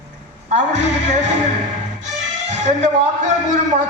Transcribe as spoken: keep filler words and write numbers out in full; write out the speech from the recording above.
അവിടുന്ന് ഇത് കേട്ടെങ്കിൽ എന്റെ വാക്കുകൾ പോലും.